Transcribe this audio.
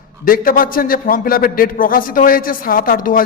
দেখতে পাচ্ছেন যে ফর্ম ফিল আপের ডেট প্রকাশিত হয়েছে 7/8।